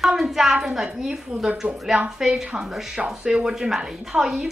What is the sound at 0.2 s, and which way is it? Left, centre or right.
A woman's voice, centre.